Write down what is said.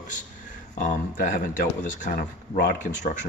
That haven't dealt with this kind of rod construction.